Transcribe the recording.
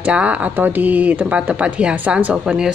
Atau di tempat-tempat hiasan souvenir.